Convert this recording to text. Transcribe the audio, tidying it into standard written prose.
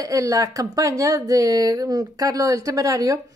En las campañas de Carlos el Temerario.